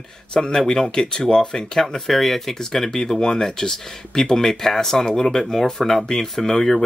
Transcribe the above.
Something that we don't get too often. Count Nefaria, I think, is going to be the one that just people may pass on a little bit more for not being familiar with.